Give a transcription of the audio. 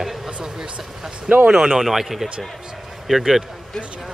Also, we're setting custom. No, no, no, no, I can get you. You're good.